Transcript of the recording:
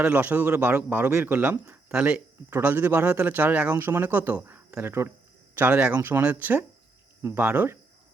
লসাগু করে 12 বের করলাম, তাহলে টোটাল যদি 12 হয় তাহলে চারের এক অংশ মানে কত? তাহলে চারের এক অংশ মানে হচ্ছে 12-র।